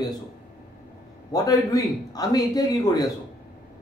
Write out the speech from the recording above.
আছোঁ? What are you doing? আমি এতিয়া কি কৰি আছোঁ?